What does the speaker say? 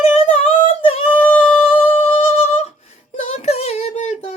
안 돼요. 나.